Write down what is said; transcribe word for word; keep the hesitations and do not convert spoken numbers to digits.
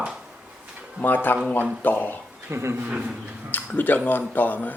มาทางงอนต่อ รู้จักงอนต่อไหม?